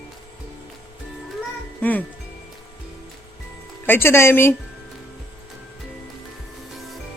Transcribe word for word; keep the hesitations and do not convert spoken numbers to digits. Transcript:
ഉം. കഴിച്ചോ നയമി?